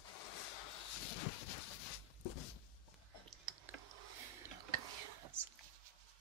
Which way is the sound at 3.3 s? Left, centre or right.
Right.